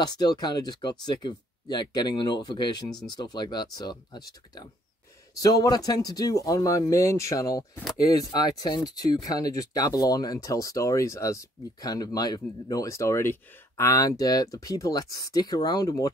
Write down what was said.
I still kind of just got sick of getting the notifications and stuff like that, so I just took it down. So what I tend to do on my main channel is I tend to kind of just gabble on and tell stories, as you kind of might have noticed already. And the people that stick around and watch